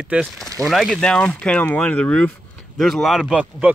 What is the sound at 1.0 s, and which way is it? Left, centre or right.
Speech, centre.